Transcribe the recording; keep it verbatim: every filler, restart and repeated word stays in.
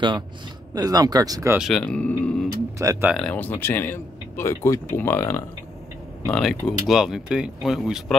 Не знам как се казваше, е, тая няма значение. Той, който помага на, на някой от главните, он го изпраща.